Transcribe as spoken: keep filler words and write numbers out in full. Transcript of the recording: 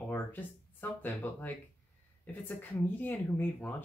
Or just something, but like, if it's a comedian who made raunchy